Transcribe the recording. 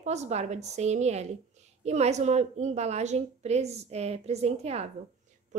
Pós-barba de 100 ml. E mais uma embalagem presenteável, por